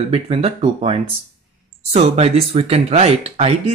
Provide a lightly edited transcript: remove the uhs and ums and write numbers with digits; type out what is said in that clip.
Between the 2 points. So by this we can write ID